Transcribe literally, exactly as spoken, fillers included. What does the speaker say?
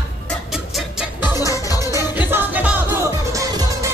윤석열 거부.